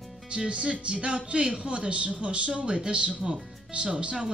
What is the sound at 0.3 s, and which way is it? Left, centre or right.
Speech, right.